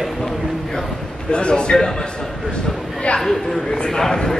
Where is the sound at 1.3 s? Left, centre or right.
Left.